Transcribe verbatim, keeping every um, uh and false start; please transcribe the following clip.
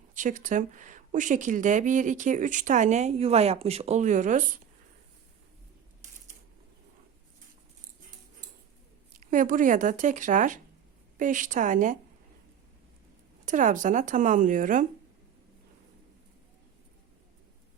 Çıktım. Bu şekilde bir, iki, üç tane yuva yapmış oluyoruz. Ve buraya da tekrar beş tane trabzana tamamlıyorum.